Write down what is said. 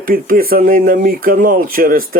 Підписаний на мій канал через те,